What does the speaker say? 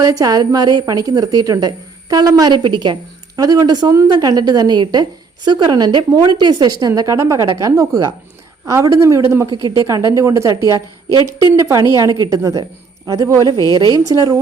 ചാരന്മാരെ പണിക്ക് നിർത്തിയിട്ടുണ്ട് കള്ളന്മാരെ പിടിക്കാൻ. അതുകൊണ്ട് സ്വന്തം കണ്ടിട്ട് തന്നെ ഇട്ട് സുകർണന്റെ മോണിറ്റൈസേഷൻ എന്ന കടമ്പ കടക്കാൻ നോക്കുക. അവിടുന്നും ഇവിടുന്നുമൊക്കെ കിട്ടിയ കണ്ടന്റ് കൊണ്ട് തട്ടിയാൽ 8ന്റെ പണിയാണ് കിട്ടുന്നത്. അതുപോലെ വേറെയും ചില.